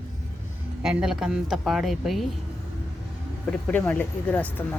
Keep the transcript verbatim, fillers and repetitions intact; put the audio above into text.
ఎండలకంతా పాడైపోయి ఇప్పుడిప్పుడే మళ్ళీ ఎగురు వస్తుంది.